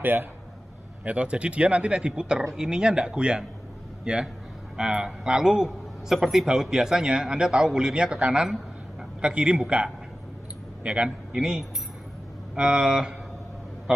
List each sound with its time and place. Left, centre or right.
0.0 s a man's voice: right
1.0 s a man's voice: right
13.9 s a sound: centre